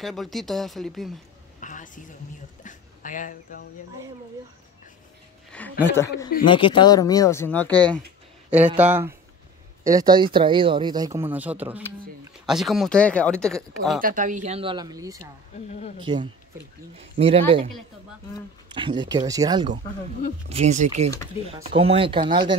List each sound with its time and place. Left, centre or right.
0.0 s speech: centre
1.6 s a sound: left
2.6 s speech: left
5.5 s speech: centre
14.0 s speech: right
18.7 s speech: centre